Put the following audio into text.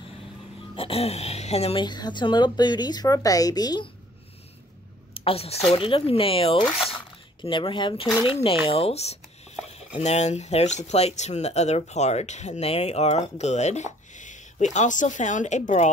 And then we have some little booties for a baby. Assorted of nails. Can never have too many nails. And then there's the plates from the other part, and they are good. We also found a bra.